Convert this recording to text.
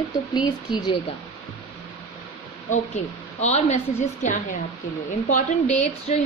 तो प्लीज़ कीजिएगा। ओके, और मैसेजेस क्या हैं आपके लिए? इंपॉर्टेंट डेट्स जो।